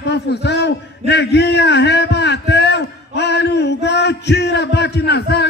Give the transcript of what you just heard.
Confusão, Neguinha rebateu, olha o gol, tira, bate na zaga.